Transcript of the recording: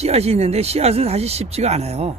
씨앗이 있는데 씨앗은 사실 씹지가 않아요.